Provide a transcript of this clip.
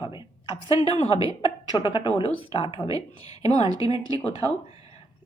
হবে। Ups and down হবে, but ছোটোখাটো হলেও স্টার্ট হবে এবং আলটিমেটলি কোথাও।